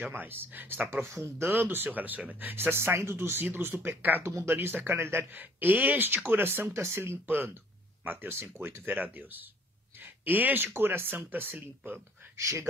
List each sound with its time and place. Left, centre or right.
0.0 s speech: right
12.4 s speech: right